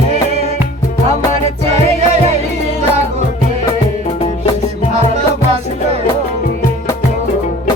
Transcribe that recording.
আমার চেয়ে এই জগতে বেশি ভালোবাসলো।